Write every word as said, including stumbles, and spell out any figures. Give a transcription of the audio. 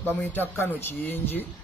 Bamuyita Kano Kiyingi.